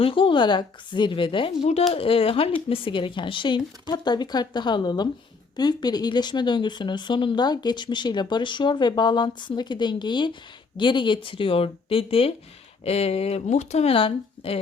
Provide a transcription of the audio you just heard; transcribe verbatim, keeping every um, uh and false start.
Duygu olarak zirvede. Burada e, halletmesi gereken şeyin, hatta bir kart daha alalım. Büyük bir iyileşme döngüsünün sonunda geçmişiyle barışıyor ve bağlantısındaki dengeyi geri getiriyor dedi. E, muhtemelen e,